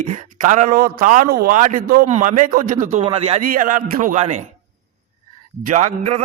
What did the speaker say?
తనలో తాను వాటితో మమేకం చెందుతూ ఉన్నది. అది యథార్థముగానే. జాగ్రత్త.